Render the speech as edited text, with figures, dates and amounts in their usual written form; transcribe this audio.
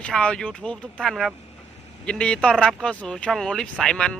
ชาว YouTube ทุกท่านครับ ยินดีต้อนรับเข้าสู่ช่องโอลิฟสายมัน